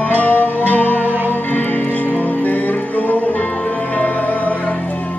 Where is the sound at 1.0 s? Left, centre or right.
Right.